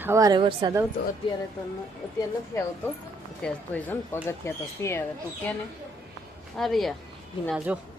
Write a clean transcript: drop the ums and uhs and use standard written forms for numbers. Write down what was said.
સવારે વરસાદ આવતો, અત્યારે તો અત્યારે નથી આવતો. અત્યારે કોઈ જણ પગથિયા તો છે. હવે તું કે ને અરે ભીના જો.